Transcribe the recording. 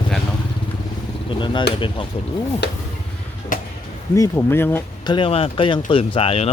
กันเนาะ ตรงนั้นน่าจะเป็นของสดอู้ นี่ผมยังเขาเรียกว่าก็ยังตื่นสายอยู่นะ